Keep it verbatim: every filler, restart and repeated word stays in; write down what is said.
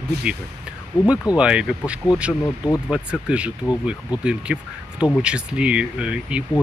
Будівель. У Миколаєві пошкоджено до двадцяти житлових будинків, в тому числі і